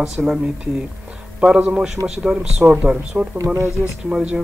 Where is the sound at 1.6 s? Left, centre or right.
Centre.